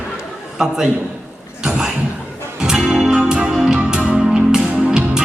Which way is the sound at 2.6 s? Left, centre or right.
Centre.